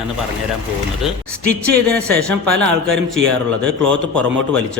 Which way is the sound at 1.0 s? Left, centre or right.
Centre.